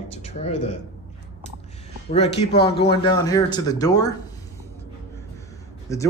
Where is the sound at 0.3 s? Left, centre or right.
Left.